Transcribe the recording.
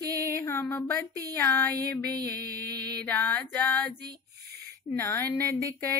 के हम बतियाए बे राजा जी। ननद।